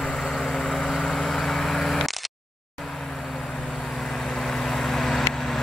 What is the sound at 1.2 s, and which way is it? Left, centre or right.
Vehicle, centre.